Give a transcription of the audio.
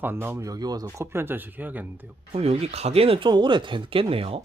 안 나오면 여기 와서 커피 한 잔씩 해야겠는데요. 그럼 여기 가게는 좀 오래 됐겠네요?